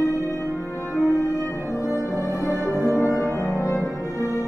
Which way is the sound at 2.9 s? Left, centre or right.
Left.